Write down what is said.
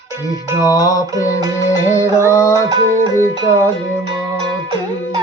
কৃষ্ণ প্রেমে রসের চলে মতি।